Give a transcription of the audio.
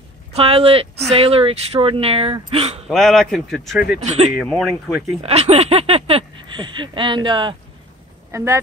Pilot, sailor extraordinaire. Glad I can contribute to the morning quickie. And.